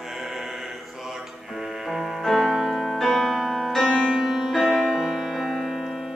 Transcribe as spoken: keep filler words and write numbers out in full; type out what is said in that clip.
Never came.